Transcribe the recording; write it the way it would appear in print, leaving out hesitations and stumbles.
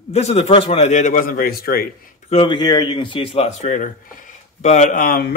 This is the first one I did. It wasn't very straight. If you go over here, you can see it's a lot straighter. But